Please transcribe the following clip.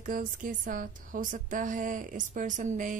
के साथ। हो सकता है इस पर्सन ने।